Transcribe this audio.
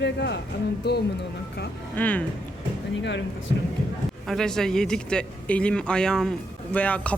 れがあのドームの中、何があるんか知らんけど。 Arkadaşlar, yedik de elim, ayağım veya.